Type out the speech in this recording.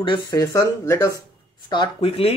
Today's session. Let us start quickly.